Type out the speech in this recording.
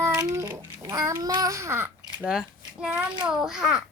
น้ำแม่ค่ะ เหรอ น้ำหนูค่ะ